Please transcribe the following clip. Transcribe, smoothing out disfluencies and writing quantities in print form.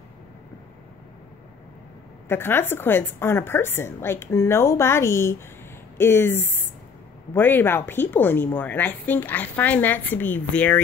The consequence on a person. Like, nobody is worried about people anymore. And I think I find that to be very